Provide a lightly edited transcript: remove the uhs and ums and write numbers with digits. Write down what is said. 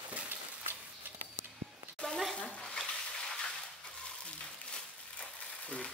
Bạn này.